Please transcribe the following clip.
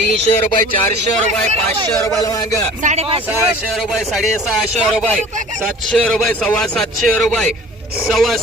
300 रुपये, 400 रुपये, 500 रुपये वांग, 600 रुपये, 650 रुपये, 700 रुपये, 725 रुपये, सव्वा.